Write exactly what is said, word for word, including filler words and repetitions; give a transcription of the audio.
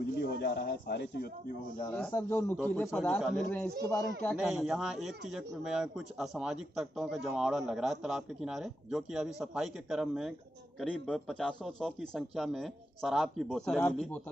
भी हो जा रहा है, सारे चीज हो जा रहा है। ये सब जो नुकीले तो पदार्थ मिल रहे हैं, इसके बारे में क्या नहीं, यहाँ एक चीज मैं कुछ असामाजिक तत्वों का जमावड़ा लग रहा है तालाब के किनारे, जो कि अभी सफाई के क्रम में करीब पचासों सौ की संख्या में शराब की बोतलें मिली।